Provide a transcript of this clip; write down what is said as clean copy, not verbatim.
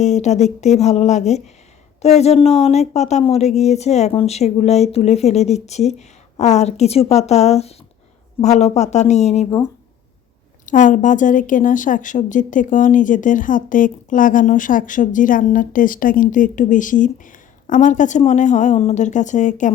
এটা দেখতেই ভালো লাগে। তো এই জন্য অনেক পাতা মরে গিয়েছে, এখন সেগুলাই তুলে ফেলে দিচ্ছি। আর কিছু পাতা ভালো পাতা নিয়ে নিব। আর বাজারে কেনা শাকসবজির থেকেও নিজেদের হাতে লাগানো শাকসবজি রান্নার টেস্টটা কিন্তু একটু বেশি আমার কাছে মনে হয়, অন্যদের কাছে কেমন।